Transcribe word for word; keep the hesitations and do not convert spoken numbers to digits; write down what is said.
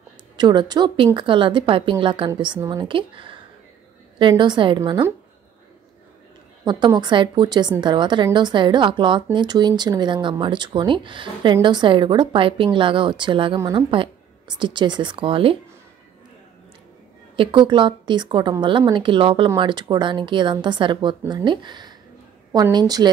చూడొచ్చు, పింక్ కలర్ది పైపింగ్ లాగా కనిపిస్తుంది మనకి. రెండో సైడ్ మనం మొత్తం ఒక సైడ్ పూర్తి చేసిన తర్వాత రెండో సైడ్ ఆ క్లాత్ని చూయించిన విధంగా మడుచుకొని రెండో సైడ్ కూడా పైపింగ్ లాగా వచ్చేలాగా మనం పై స్టిచ్ చేసేసుకోవాలి. ఎక్కువ క్లాత్ తీసుకోవటం వల్ల మనకి లోపల మడుచుకోవడానికి ఇదంతా సరిపోతుందండి. One inch.